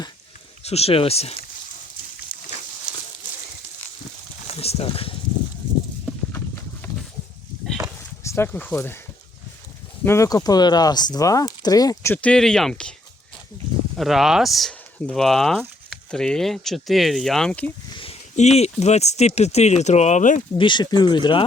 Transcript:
Сушилося. Ось так. Ось так виходить. Ми викопали раз, два, три, чотири ямки. Раз, два, три, чотири ямки. І 25-літрове, більше пів відра.